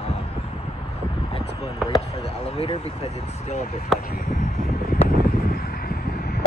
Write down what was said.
Expo and waits for the elevator because it's still a bit touchy.